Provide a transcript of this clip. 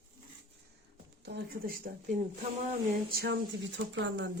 Bu da arkadaşlar benim tamamen çam dibi toprağından.